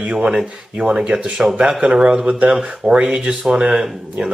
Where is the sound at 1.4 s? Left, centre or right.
Centre.